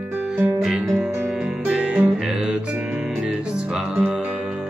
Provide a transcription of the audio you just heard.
In den Herzen ist's warm.